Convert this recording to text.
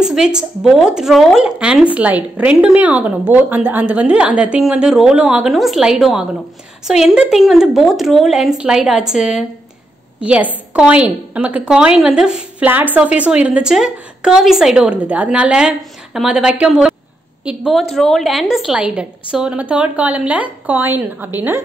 Which both roll and slide. ரெண்டுமே ஆகணும். அந்த வந்து அந்த திங் வந்து ரோலும் ஆகணும், ஸ்லைடும் ஆகணும். ஸோ எந்த திங் வந்து both role and slide ஆச்சு? S, coin. நமக்கு காயின் வந்து ஃப்ளாட் சர்ஃபேஸும் இருந்துச்சு, கர்வி சைடும் இருந்தது. அதனால நம்ம அதை வைக்கும்போது it both rolled and slided. So நம்ம தேர்ட் காலம்ல காயின் அப்படின்னு.